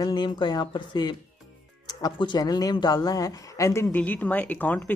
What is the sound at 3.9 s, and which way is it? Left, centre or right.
Speech, left.